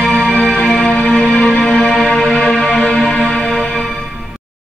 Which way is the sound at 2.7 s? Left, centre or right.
Left.